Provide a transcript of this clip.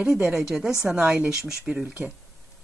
Derecede sanayileşmiş bir ülke.